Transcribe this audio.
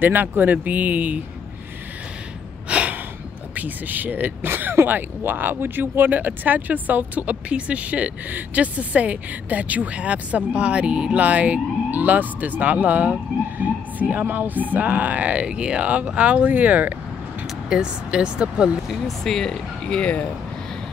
They're not going to be a piece of shit. Like, why would you want to attach yourself to a piece of shit just to say that you have somebody? Like, lust is not love. See, I'm outside. Yeah, I'm out here. It's the police. You see it? Yeah.